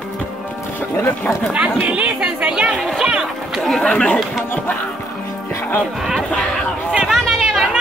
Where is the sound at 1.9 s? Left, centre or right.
Right.